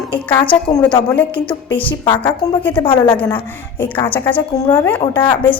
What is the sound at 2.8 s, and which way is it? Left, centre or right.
Speech, centre.